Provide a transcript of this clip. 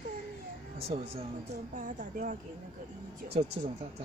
他受伤。那怎么办？他打电话给那个119。这种他。